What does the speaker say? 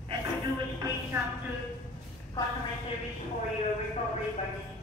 And to do is please come to customer service for your recovery.